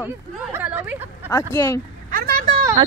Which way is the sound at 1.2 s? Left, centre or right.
Centre.